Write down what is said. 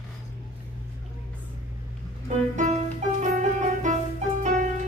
(no speech)